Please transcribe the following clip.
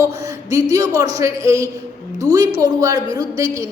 দ্বিতীয় বর্ষের এই দুই পড়ুয়ার বিরুদ্ধে।